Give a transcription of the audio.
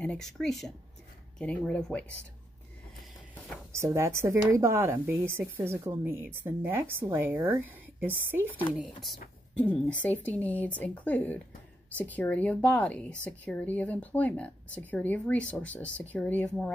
And excretion, getting rid of waste. So that's the very bottom, basic physical needs. The next layer is safety needs. Safety needs include security of body, security of employment, security of resources, security of morality.